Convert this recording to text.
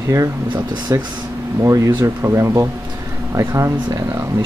Here with up to 6 more user programmable icons, and let me